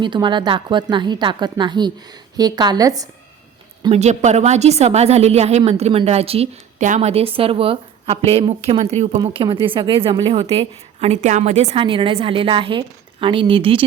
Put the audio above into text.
मी तुम्हाला दाखवत नाही, टाकत नाही. हे कालच म्हणजे परवा जी सभा झालेली आहे मंत्रिमंडळाची, त्यामध्ये सर्व आपले मुख्यमंत्री, उपमुख्यमंत्री सगळे जमले होते आणि त्यामध्येच हा निर्णय झालेला आहे. आणि निधीची.